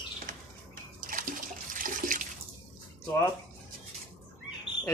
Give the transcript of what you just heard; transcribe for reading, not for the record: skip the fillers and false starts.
तो आप।